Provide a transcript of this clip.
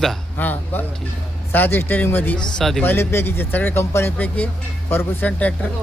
10. हां, साधे स्टेअरिंगमध्ये. साधे. पहिलेपैकी जे सगळे कंपनीपैकी फर्ग्युसन ट्रॅक्टर.